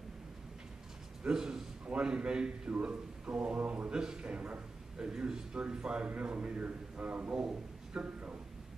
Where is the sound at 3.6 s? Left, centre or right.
Right.